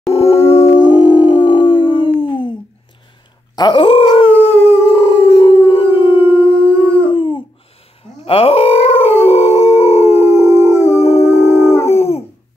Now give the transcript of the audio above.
Ooh.